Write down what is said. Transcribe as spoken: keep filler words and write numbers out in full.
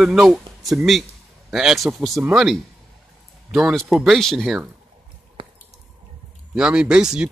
A note to Meek and ask him for some money during his probation hearing. You know what I mean? Basically, you